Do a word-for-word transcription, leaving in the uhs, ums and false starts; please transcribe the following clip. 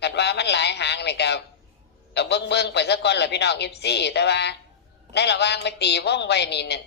คันว่ามันหลายหางนี่ก็ ก็เบิ่งเบิ่งไปซะก่อนล่ะพี่น้อง FC แต่ว่า ในระหว่างไม่ตีวงไว้นี่เนี่ย